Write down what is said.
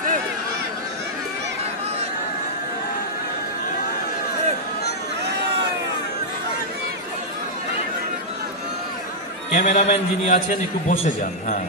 Cameraman যিনি আছেন একটু বসে যান। হ্যাঁ।